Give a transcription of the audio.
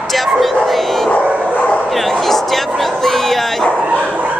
Definitely, he's definitely.